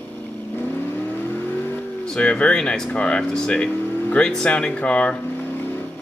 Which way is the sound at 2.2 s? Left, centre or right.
Centre.